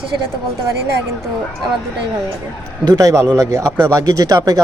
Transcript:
সেটা তো বলতে পারি না, কিন্তু আমার দুটাই ভালো লাগে। দুটাই ভালো লাগে। আপনার ভাগ্যে যেটা আপনাকে।